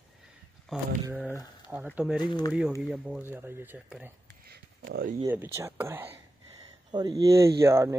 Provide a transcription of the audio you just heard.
और हालत तो मेरी भी बुरी हो गई है बहुत ज़्यादा, ये चेक करें और ये भी चेक करें। और ये यार।